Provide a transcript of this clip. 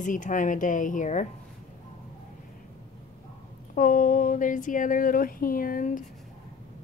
Busy time of day here. Oh, there's the other little hand.